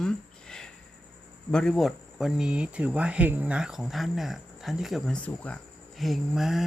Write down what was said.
บริบทวันนี้ถือว่าเฮงนะของท่านน่ะ ท่านที่เกิดวันศุกร์อะเฮงมา